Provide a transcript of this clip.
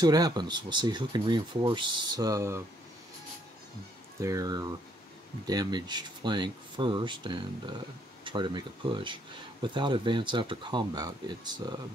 See what happens. We'll see who can reinforce their damaged flank first and try to make a push. Without advance after combat, it's